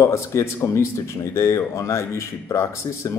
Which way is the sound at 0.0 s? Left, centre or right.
Left.